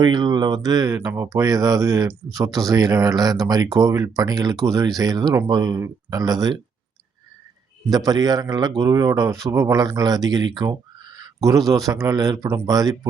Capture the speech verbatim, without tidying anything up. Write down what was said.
கோயிலில் வந்து நம்ம போய் ஏதாவது சுத்தம் செய்கிற வேலை, இந்த மாதிரி கோவில் பணிகளுக்கு உதவி செய்கிறது ரொம்ப நல்லது. இந்த பரிகாரங்கள்லாம் குருவோட சுப பலன்களை அதிகரிக்கும். குரு தோஷங்களால் ஏற்படும் பாதிப்பு.